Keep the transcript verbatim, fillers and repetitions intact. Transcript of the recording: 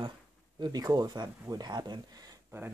It would be cool if that would happen, but I